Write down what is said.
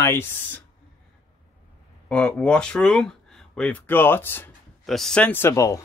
Nice washroom. We've got the Sensible.